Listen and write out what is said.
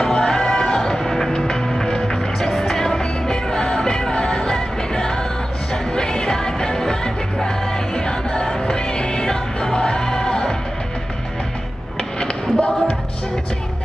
World. Just tell me, mirror, mirror, let me know. ฉันไม่ได้เป็นเหมือนใคร I'm the queen of the world. บอกรักฉันจริง。